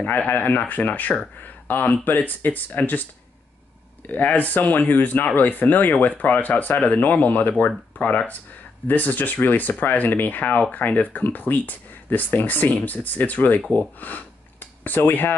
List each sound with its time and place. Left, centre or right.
0.0 s speech: left